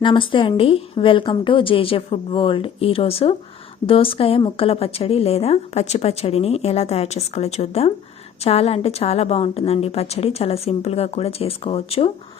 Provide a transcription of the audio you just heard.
నమస్తే అండి, welcome to JJ food world. ఈరోజు దోసకాయ ముక్కల పచ్చడి లేదా పచ్చి పచ్చడిని ఎలా తయారు చేసుకోవాలో చూద్దాం. చాలా అంటే చాలా బాగుంటుందండి పచ్చడి. చాలా సింపుల్గా కూడా చేసుకోవచ్చు.